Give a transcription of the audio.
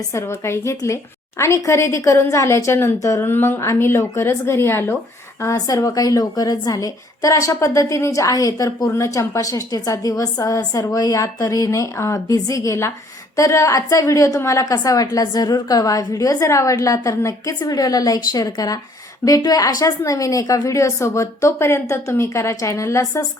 सर्व काही घेतले आणि खरेदी करून झाल्याच्या नंतर मग आम्ही लवकरच घरी आलो. सर्व काही लवकरच झाले. तर अशा पद्धतीने जे आहे तर पूर्ण चंपाषष्ठीचा दिवस सर्व या तऱ्हेने बिझी गेला. तर आजचा व्हिडिओ तुम्हाला कसा वाटला जरूर कळवा. व्हिडिओ जर आवडला तर नक्कीच व्हिडिओला लाईक, शेअर करा. भेटूया अशाच नवीन एका व्हिडिओसोबत. तोपर्यंत तुम्ही करा चॅनलला सबस्क्राईब.